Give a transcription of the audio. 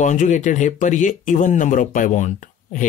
Conjugated है, पर ये even number of pi bond है।